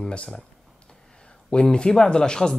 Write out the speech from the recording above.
مثلا، وإن في بعض الأشخاص.